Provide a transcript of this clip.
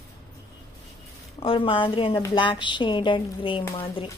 ஒரு மாதிரி அந்த black shaded grey மாதிரி.